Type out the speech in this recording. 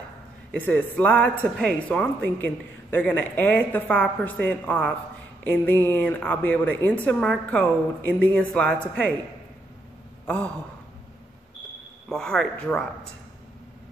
It says slide to pay. So I'm thinking they're gonna add the 5% off and then I'll be able to enter my code and then slide to pay. Oh, my heart dropped.